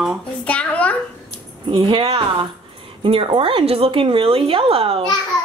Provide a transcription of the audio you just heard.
Is that one? Yeah. And your orange is looking really yellow.